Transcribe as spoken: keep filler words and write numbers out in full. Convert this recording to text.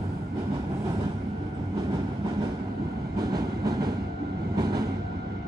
(no speech)